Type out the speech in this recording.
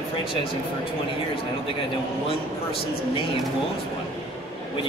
Franchising for 20 years, and I don't think I know one person's name who owns one. When